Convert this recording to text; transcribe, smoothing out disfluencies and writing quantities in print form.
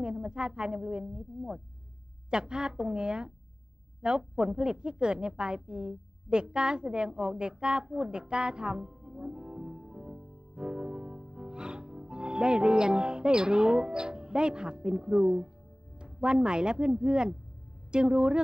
เรียนธรรมชาติภายในบริเวณนี้ทั้งหมด จากภาพตรงนี้ แล้วผลผลิตที่เกิดในปลายปี เด็กกล้าแสดงออกเด็กกล้าพูด เด็กกล้าทำ ได้เรียนได้รู้ ได้ผักเป็นครู วันใหม่และเพื่อนๆ จึงรู้เรื่อง